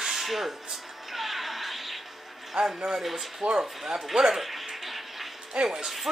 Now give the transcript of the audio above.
Shirts. I have no idea what's the plural for that, but whatever. Anyways,